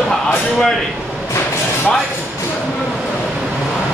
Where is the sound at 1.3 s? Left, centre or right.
Left.